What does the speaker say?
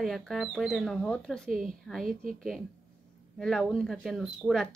De acá pues de nosotros, y ahí sí que es la única que nos cura.